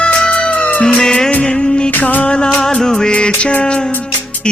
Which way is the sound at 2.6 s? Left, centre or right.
Centre.